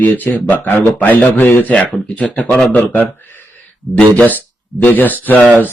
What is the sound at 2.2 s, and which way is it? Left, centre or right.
Speech, centre.